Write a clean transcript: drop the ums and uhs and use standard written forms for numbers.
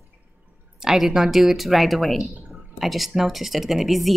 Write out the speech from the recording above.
I did not do it right away. I just noticed it's going to be Z.